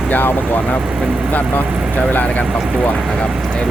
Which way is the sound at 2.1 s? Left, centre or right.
Left.